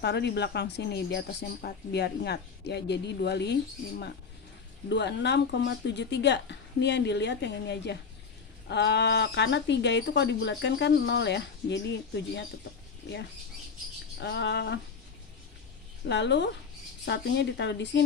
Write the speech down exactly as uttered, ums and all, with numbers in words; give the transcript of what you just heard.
Taruh di belakang sini, di atasnya empat biar ingat ya. Jadi dua puluh lima. dua puluh enam koma tujuh tiga. Ini yang dilihat yang ini aja. Uh, karena tiga itu kalau dibulatkan kan nol ya, jadi tujuhnya tetap ya. Uh, lalu satunya ditaruh di sini.